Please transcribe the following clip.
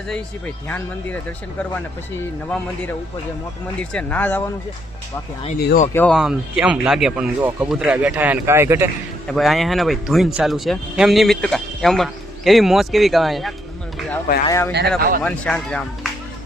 જઈએ છીએ ભાઈ ધ્યાન મંદિરે દર્શન કરવા ને પછી નવા મંદિરે ઉપર જે મોટું મંદિર છે ના જવાનું છે. બાકી અહીં જો કેવો આમ કેમ લાગે, પણ જો કબૂતરા બેઠા ને કાંઈ ઘટે ને ભાઈ. અહીંયા હે ને ભાઈ ધૂન ચાલુ છે એમ નિમિત્ત કા એમ પણ કેવી મોજ કેવી કાંઈ ભાઈ. અહીંયા આવીને છે ને ભાઈ મન શાંત રહે આમ.